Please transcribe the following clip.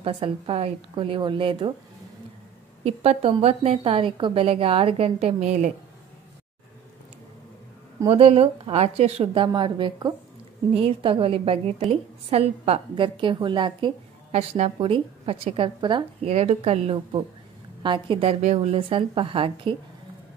ಸ್ವಲ್ಪ ಇಟ್ಕೊಳ್ಳಿ, ಒಳ್ಳೆಯದು. 29ನೇ ತಾರೀಕು ಬೆಳಗ್ಗೆ 6 ಗಂಟೆ ಮೇಲೆ ಮೊದಲು ಆಚೆ ಶುದ್ಧ ಮಾಡಬೇಕು. ನೀರು ತಗೊಳ್ಳಿ ಬಕೆಟಲ್ಲಿ, ಸ್ವಲ್ಪ ಗರಿಕೆ ಹುಲ್ಲು ಹಾಕಿ, ಅರಿಶಿನ ಪುಡಿ, ಪಚ್ಚೆ ಕರ್ಪೂರ, 2 ಕಲ್ಲುಪ್ಪು ಹಾಕಿ, ದರ್ಬೆ ಹುಲ್ಲು ಸ್ವಲ್ಪ ಹಾಕಿ.